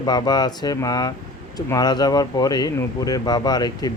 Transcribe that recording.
বাবা আছে, মা মারা যাওয়ার পরেই নূপুরের বাবা আরেকটি।